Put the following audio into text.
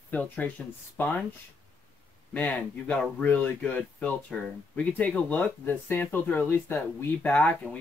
Filtration sponge, man, you've got a really good filter. We could take a look. The sand filter, at least that we back and we